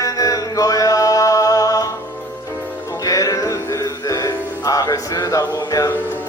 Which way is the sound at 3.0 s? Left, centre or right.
Left.